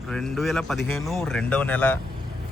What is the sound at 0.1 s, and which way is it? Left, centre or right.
A man's voice, centre.